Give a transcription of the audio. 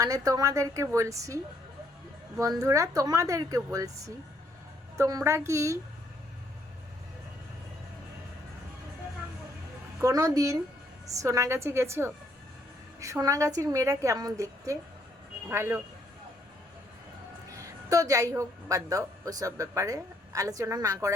মানে তোমাদেরকে বলছি বন্ধুরা, তোমাদেরকে বলছি, তোমরা কি কোনো দিন সোনাগাছি গেছো? সোনাগাছির মেয়েরা কেমন দেখতে? ভালো? তো যাই হোক, বাদ দাও, ওসব ব্যাপারে আলোচনা না করা।